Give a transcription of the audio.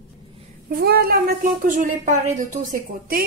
Voilà, maintenant que je l'ai paré de tous ses côtés.